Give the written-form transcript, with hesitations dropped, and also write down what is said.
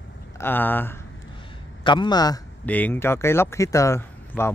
Cắm điện cho cái lốc heater vào.